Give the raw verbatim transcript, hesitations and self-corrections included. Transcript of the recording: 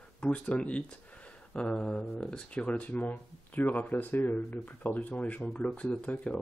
Boost on hit, euh, ce qui est relativement dur à placer. La plupart du temps, les gens bloquent ces attaques. Alors,